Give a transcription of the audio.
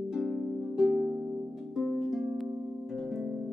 (no speech)